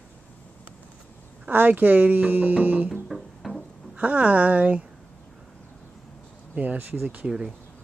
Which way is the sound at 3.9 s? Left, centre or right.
Right.